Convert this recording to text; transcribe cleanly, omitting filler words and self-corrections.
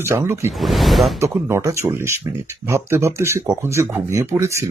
জানলো কি করে? রাত তখন 9টা 40 মিনিট। ভাবতে ভাবতে সে কখন যে ঘুমিয়ে পড়েছিল।